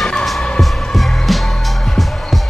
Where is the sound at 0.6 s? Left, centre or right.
Centre.